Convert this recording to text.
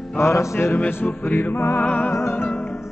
Para hacerme sufrir más.